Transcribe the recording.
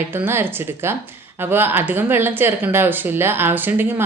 ആയിട്ടൊന്ന് അരച്ചെടുക്കാം. അപ്പോൾ അധികം വെള്ളം ചേർക്കേണ്ട ആവശ്യമില്ല. ആവശ്യമുണ്ടെങ്കിൽ.